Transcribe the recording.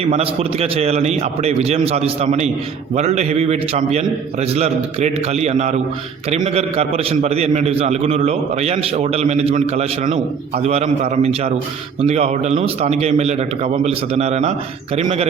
మనస్ఫూర్తిగా చేయాలని, అప్పుడే విజయం సాధిస్తామని world heavyweight champion wrestler Great Khali అన్నారు. కరీంనగర్ కార్పొరేషన్ పరిధి 8 డివిజన్ అలుగునూరులో రయాన్ష్ హోటల్ మేనేజ్మెంట్ కళాశాలను ఆదివారం ప్రారంభించారు. ముందుగా హోటల్ను స్థానిక ఎమ్మెల్యే డాక్టర్ కవ్వంపల్లి సత్యనారాయణ, కరీంనగర్.